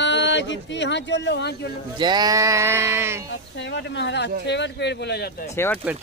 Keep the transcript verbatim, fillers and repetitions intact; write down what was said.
जीती हाथ जोड़ लो, हाथ जोड़ लो। जय। छेवट महाराज, छेवट पेड़ बोला जाता है। छेवट पेड़।